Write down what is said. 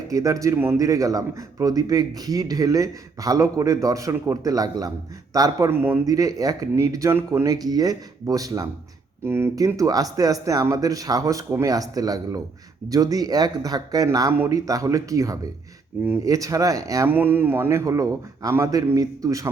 কেদারজির মন্দিরে গেলাম, প্রদীপে ঘি ঢেলে ভালো করে দর্শন করতে লাগলাম। তারপর মন্দিরে এক নির্জন কোণে গিয়ে বসলাম। কিন্তু আস্তে আস্তে আমাদের সাহস কমে আসতে লাগলো। যদি এক ধাক্কায় না মরি তাহলে কী হবে? এছাড়া এমন মনে হলো আমাদের মৃত্যু।